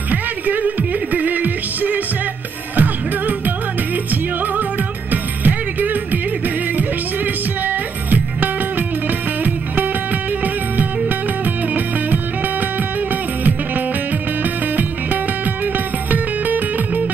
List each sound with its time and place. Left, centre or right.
0.1 s music: right
7.6 s music: right
10.4 s music: right